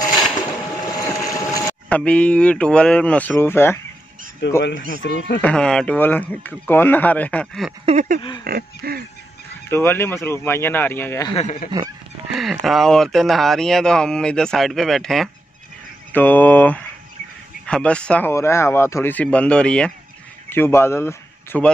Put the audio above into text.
अभी ट्यूबवेल मसरूफ़ है। ट्यूबवेल मसरूफ़? हाँ, ट्यूबवेल कौन नहा रहे हैं? ट्यूबवेल नहीं मसरूफ़, माइयाँ नहा रही हैं। हाँ, औरतें नहा रही हैं तो हम इधर साइड पे बैठे हैं। तो हबस सा हो रहा है, हवा थोड़ी सी बंद हो रही है क्यों बादल सुबह।